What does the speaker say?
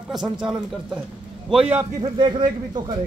आपका संचालन करता है, वही आपकी फिर देख रेख भी तो करेगा।